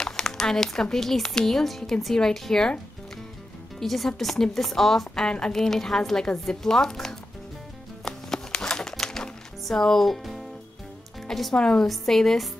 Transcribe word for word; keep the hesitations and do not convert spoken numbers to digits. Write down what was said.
and it's completely sealed. You can see right here. You just have to snip this off, and again it has like a Ziploc. So I just want to say this,